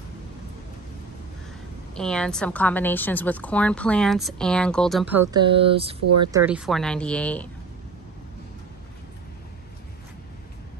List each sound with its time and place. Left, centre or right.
2.0 s a woman's voice: centre
6.0 s speech: right
6.3 s a woman's voice: centre